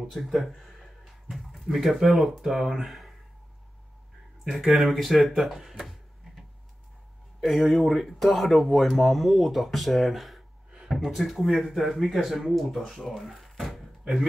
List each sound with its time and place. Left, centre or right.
0.2 s speech: centre
4.5 s speech: centre
10.7 s a sound: centre
11.0 s speech: centre